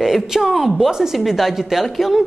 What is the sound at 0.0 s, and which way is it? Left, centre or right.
A woman's voice, centre.